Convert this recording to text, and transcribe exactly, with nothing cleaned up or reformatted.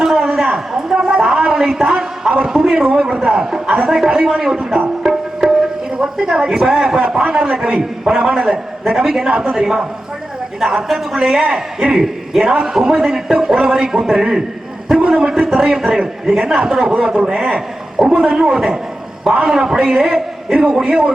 அதுதான். உங்க அம்மா. தாரணைத்தான் அவர் துணியை உபயோகப்படுத்துறார். அதைத்தான் கலைவாணி ஒத்துக்கிட்டார். இது ஒத்துக்க வச்சு. இப்ப இப்ப பாண்டர்ல கவி, இப்ப நான் பாடல, இந்த கவிக்கு என்ன அர்த்தம் தெரியுமா? இந்த அர்த்தத்துக்குள்ளேயே இருக்கு. ஏன்னா குமுதனிட்ட குலவரை கூத்தரில் திமுதமிட்டு திரையும் திரைகள். இதுக்கு என்ன அர்த்தம் பொதுவா சொல்றேன். குமுதன் ஒருத்தன் வானர படையிலே இருக்கக்கூடிய ஒரு.